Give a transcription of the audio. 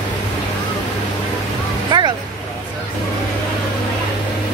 Margot.